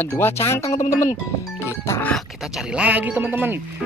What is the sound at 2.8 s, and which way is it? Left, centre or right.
Speech, right.